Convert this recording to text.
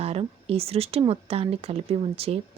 ఈ సృష్టి మొత్తాన్ని కలిపి ఉంచే.